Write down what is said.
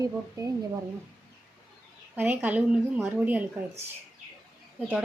போட்டு இங்கே பாருங்கள், அதே கழுவுனது மறுபடியும் அழுக்காயிடுச்சு. இதை.